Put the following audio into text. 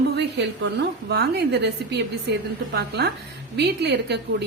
ரொம்பவே ஹெல்ப் பண்ணும். வாங்க இந்த ரெசிபி எப்படி செய்யுதுன்ட்டு பார்க்கலாம். வீட்டில் இருக்கக்கூடிய